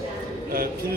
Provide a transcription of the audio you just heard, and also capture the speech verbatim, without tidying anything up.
Pil.